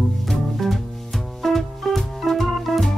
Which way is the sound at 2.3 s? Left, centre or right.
Centre.